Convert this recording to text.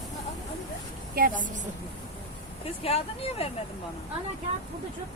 Gel. Kız kağıdı niye vermedin bana? Ana kağıt burada çok.